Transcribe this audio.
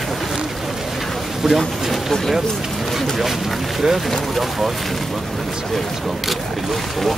Fordi han tror på fred, fordi han vil fred, og fordi han har gode menneskelige egenskaper til å få.